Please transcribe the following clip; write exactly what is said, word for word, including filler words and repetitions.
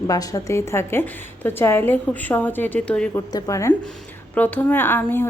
বাসাতেই থাকে, তো চাইলে খুব সহজে এটি তৈরি করতে পারেন। প্রথমে আমি।